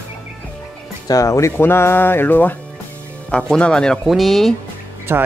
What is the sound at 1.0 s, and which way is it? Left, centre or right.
Speech, left.